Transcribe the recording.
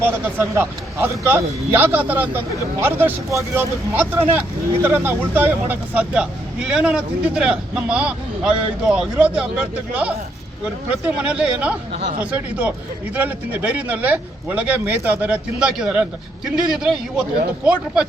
ಉತ್ಪಾದಕ ಸಂಘ. ಅದಕ್ಕೆ ಯಾಕೆ ಆ ಥರ ಅಂತಂದ್ರೆ, ಇಲ್ಲಿ ಪಾರದರ್ಶಕವಾಗಿರೋದಕ್ಕೆ ಮಾತ್ರನೇ ಈ ಥರ ನಾವು ಉಳಿತಾಯ ಮಾಡೋಕ್ಕೆ ಸಾಧ್ಯ. ಇಲ್ಲೇನಾರ ತಿಂದಿದ್ರೆ ನಮ್ಮ ಇದು ವಿರೋಧಿ ಅಭ್ಯರ್ಥಿಗಳು ಇವರು ಪ್ರತಿ ಮನೆಯಲ್ಲೇ ಏನೋ ಸೊಸೈಟಿ ಇದು ಇದರಲ್ಲಿ ತಿಂದಿ ಡೈರಿನಲ್ಲೇ ಒಳಗೆ ಮೇಯ್ತಾ ಇದ್ದಾರೆ, ತಿಂದಾಕಿದ್ದಾರೆ ಅಂತ. ತಿಂದಿದ್ರೆ ಇವತ್ತು 1 ಕೋಟಿ ರೂಪಾಯಿ.